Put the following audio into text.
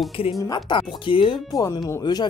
Querer me matar. Porque, pô, meu irmão, eu já